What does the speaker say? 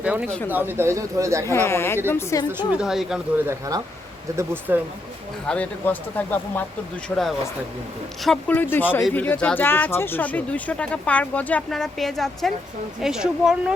অনেক সুন্দর। তাও নিতে হবে, এই জন্য ধরে দেখালাম। অনেকের একটু একদম same তো। বুঝতে সুবিধা হয়, এই কারণে ধরে দেখালাম যাতে বুঝতে পারেন। আর এটা গজটা থাকবে আপু মাত্র 200 টাকা গজ থাকবে কিন্তু। সবগুলোই 200। সব এই ভিডিওতে যা ভিডিওতে যা আছে দেখবে সব 200। সবই 200 টাকা পার গজে আপনারা পেয়ে যাচ্ছেন এই সুবর্ণ।